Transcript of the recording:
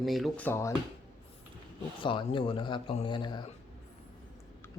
มีลูกศร อยู่นะครับ ตรงนี้นะครับ